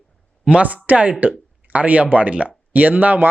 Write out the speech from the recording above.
മസ്റ്റായിട്ട് അറിയാൻ പാടില്ല. എന്നാൽ.